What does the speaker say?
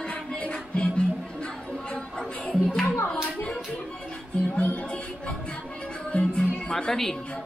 माता दी।